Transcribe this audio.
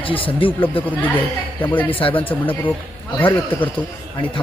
संधी उपलब्ध करून दिली आहे. त्यामुळे मी साहेबांचं मनपूर्वक आभार व्यक्त करतो आणि.